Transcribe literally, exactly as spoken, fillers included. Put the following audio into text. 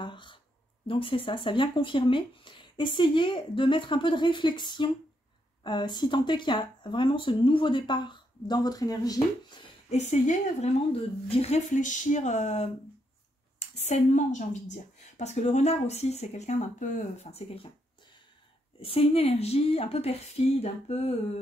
Donc c'est ça, ça vient confirmer. Essayez de mettre un peu de réflexion, euh, si tant est qu'il y a vraiment ce nouveau départ dans votre énergie. Essayez vraiment d'y réfléchir euh, sainement, j'ai envie de dire. Parce que le renard aussi, c'est quelqu'un d'un peu... Enfin, c'est quelqu'un. C'est une énergie un peu perfide, un peu...